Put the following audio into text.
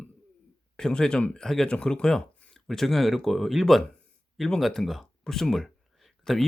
평소에 좀 하기가 좀 그렇고요. 우리 적용하기 어렵고 1번 같은 거 불순물. 그다음에.